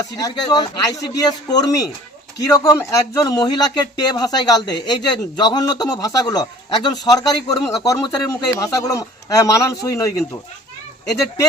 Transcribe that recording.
একজন আইসিডিএস কর্মী কিরকম একজন মহিলাকে টে ভাষায় গাল দেয়, এই যে জঘন্যতম ভাষাগুলো একজন সরকারি কর্মচারীর মুখে এই ভাষাগুলো মানানসই নয়। কিন্তু এই যে টে।